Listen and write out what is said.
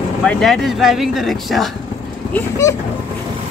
My dad is driving the rickshaw.